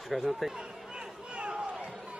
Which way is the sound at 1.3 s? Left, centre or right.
Right.